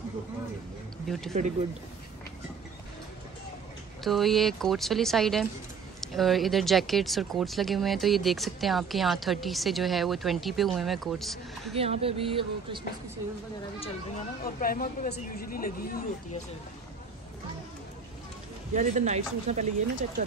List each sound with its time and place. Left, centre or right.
1.1 s speech: centre
4.0 s speech: centre
11.7 s speech: centre
13.7 s speech: left
18.7 s speech: right